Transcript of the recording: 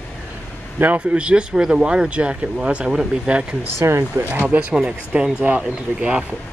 Now, if it was just where the water jacket was, I wouldn't be that concerned, but how this one extends out into the